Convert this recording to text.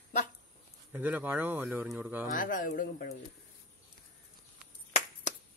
വാ. ഇതിലെ പഴമോ വല്ലതും എറിഞ്ഞു കൊടുക്കാം. ആരാ എവിടെങ്കിലും പഴം.